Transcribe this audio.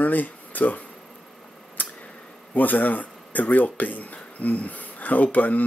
So it was a real pain. I hope I'm